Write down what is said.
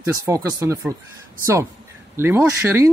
It is focused on the fruit. So, Limon Sherin.